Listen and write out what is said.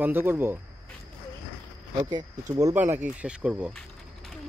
বন্ধ করব? ওকে, কিছু বলবা নাকি শেষ করব?